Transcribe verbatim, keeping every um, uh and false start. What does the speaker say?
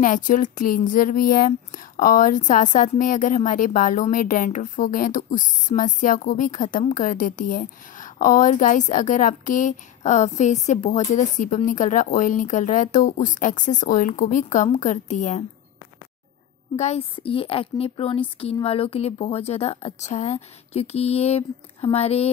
Natural cleanser भी है और साथ साथ में अगर हमारे बालों में डैंड्रफ हो गए हैं तो उस समस्या को भी ख़त्म कर देती है। और गाइस अगर आपके फेस से बहुत ज़्यादा सीबम निकल रहा है, ऑयल निकल रहा है, तो उस एक्सेस ऑयल को भी कम करती है। गाइस ये acne prone skin वालों के लिए बहुत ज़्यादा अच्छा है क्योंकि ये हमारे।